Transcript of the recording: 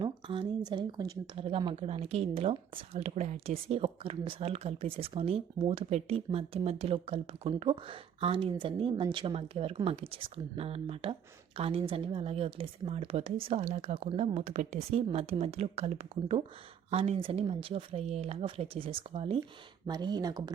Onions అనేవి కొంచెం త్వరగా మగ్గడానికి ఇందులో సాల్ట్ కూడా యాడ్ చేసి ఒక్క 2 సార్లు కలిపేసేసుకొని మూత పెట్టి మధ్య మధ్యలో కలుపుకుంటూ ఆనియన్స్ అన్నీ మంచిగా మగ్గే వరకు మగ్గించేసుకుంటున్నాను అనమాట. ఆనియన్స్ అనేవి అలాగే వదిలేస్తే మాడిపోతాయి. సో అలా కాకుండా మూత పెట్టేసి మధ్య మధ్యలో కలుపుకుంటూ ఆనియన్స్ అన్నీ మంచిగా ఫ్రై అయ్యేలాగా ఫ్రై చేసేసుకోవాలి. మరి నాకు.